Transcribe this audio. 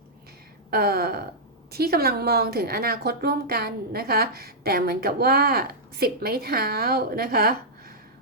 ที่กำลังมองถึงอนาคตร่วมกันนะคะ แต่เหมือนกับว่า10ไม้เท้านะคะ